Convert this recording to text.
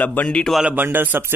बंडिट वाला बंडल सबसे।